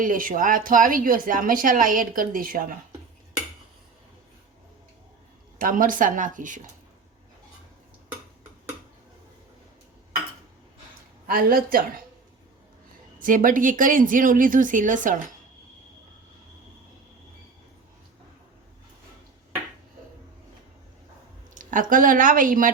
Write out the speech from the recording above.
લેશું. આ અથો આવી ગયો છે, આ મસાલા એડ કરી દઈશું આમાં. તો આ મરચાં નાખીશું. આ લસણ જે બટકી કરીને ઝીણું લીધું છે લસણ. આ કલર આવે એ માટે.